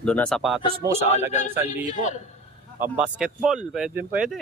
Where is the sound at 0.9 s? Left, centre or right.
Left.